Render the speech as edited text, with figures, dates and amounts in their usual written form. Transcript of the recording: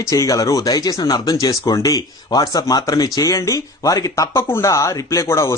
చేయగలరు. దయచేసి నన్ను అర్థం చేసుకోండి. వాట్సాప్ మాత్రమే చేయండి, వారికి తప్పకుండా రిప్లై కూడా.